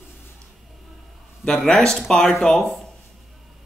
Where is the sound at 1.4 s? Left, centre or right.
Centre.